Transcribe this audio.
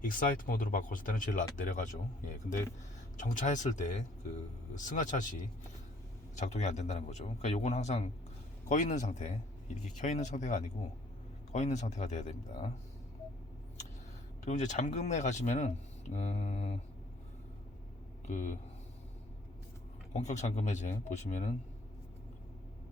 Excite 모드로 바꿨을 때는 제일 내려가죠. 예, 근데 정차했을 때 그 승하차 시 작동이 안 된다는 거죠. 그러니까 요건 항상 꺼 있는 상태, 이렇게 켜 있는 상태가 아니고 꺼 있는 상태가 돼야 됩니다. 그리고 이제 잠금에 가시면은 그 원격 잠금 해제 보시면은.